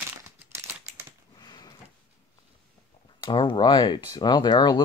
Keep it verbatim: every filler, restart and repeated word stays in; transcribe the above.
All right. Well, they are a little